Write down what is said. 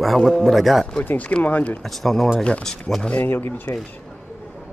What I got? 14. Just give him 100. I just don't know what I got. Just 100. And he'll give you change.